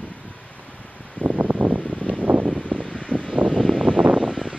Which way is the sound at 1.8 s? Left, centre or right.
Left.